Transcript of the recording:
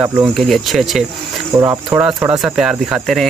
आप लोगों के लिए अच्छे अच्छे, और आप थोड़ा थोड़ा सा प्यार दिखाते रहें।